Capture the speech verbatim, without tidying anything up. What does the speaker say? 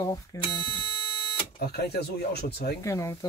Drauf, genau. Ach, kann ich das so hier auch schon zeigen? Genau.